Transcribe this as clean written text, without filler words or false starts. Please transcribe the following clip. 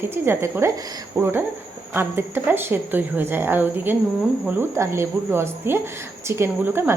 রেখেছি যাতে করে পুরোটা অর্ধেকটা প্রায় সেদ্ধই হয়ে যায়। আর ওইদিকে নুন, হলুদ আর লেবুর রস দিয়ে চিকেনগুলোকে।